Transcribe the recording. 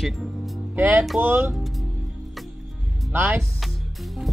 Okay, pull. Nice.